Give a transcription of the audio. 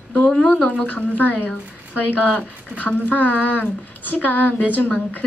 너무너무 감사해요. 저희가 그 감사한 시간 내준 만큼.